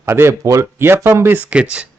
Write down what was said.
அதே போல் FMB sketch.